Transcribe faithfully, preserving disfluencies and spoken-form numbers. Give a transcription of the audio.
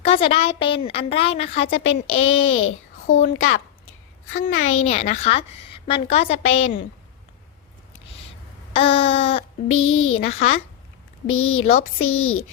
ก็จะได้เป็นอันแรกนะคะจะเป็น a คูณกับ ข้างในเนี่ยนะคะ มันก็จะเป็น เอ่อ b นะคะ b ลบ c.